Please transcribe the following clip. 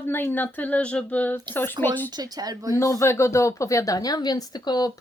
Na tyle, żeby coś mieć skończyć albo już nowego do opowiadania, więc tylko.